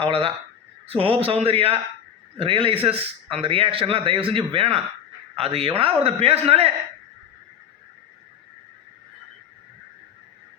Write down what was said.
அவ்வளோதான். So hope Soundarya realises அந்த ரியாக்ஷன்லாம் தயவு செஞ்சு வேணாம். அது எவனா ஒருத்தன் பேசினாலே.